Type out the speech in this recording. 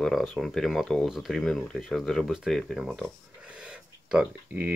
Раз он перематывал за 3 минуты, сейчас даже быстрее перемотал. Так, и.